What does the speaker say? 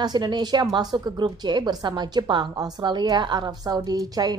Indonesia masuk ke grup C bersama Jepang, Australia, Arab Saudi, China,